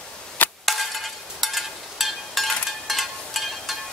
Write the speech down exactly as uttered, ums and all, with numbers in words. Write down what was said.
(no speech)